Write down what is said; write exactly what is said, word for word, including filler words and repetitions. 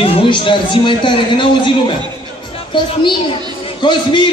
Vuși, dar zi mai tare, că n-auzi lumea. Cosmina. Cosmina!